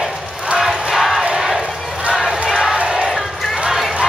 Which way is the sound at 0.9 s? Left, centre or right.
Centre.